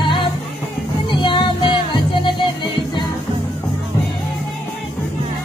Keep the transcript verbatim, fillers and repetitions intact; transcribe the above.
दुनिया में वचन ले ले जा।